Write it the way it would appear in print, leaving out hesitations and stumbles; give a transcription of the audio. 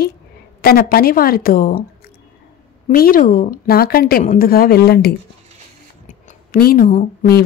తన పనివారితో, మీరు నాకంటే ముందుగా వెళ్ళండి, నేను మీ